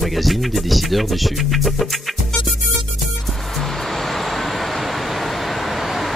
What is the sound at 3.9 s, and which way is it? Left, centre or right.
Vehicle, centre.